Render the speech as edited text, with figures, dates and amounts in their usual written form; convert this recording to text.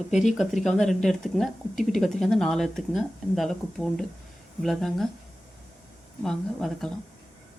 பெரிய கத்திரிக்காய் வந்து 2 எடுத்துக்கோங்க, குட்டி குட்டி கத்திரிக்காய் வந்து 4 எடுத்துக்கோங்க. இந்த அளவுக்கு பூண்டு, இவ்வளோதாங்க. வாங்க வதக்கலாம்.